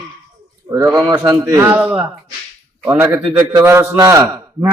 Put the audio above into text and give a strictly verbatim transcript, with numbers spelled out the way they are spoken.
ওইরকম অশান্তি? হ্যাঁ বাবা। ওনাকে তুই দেখতে পারস না?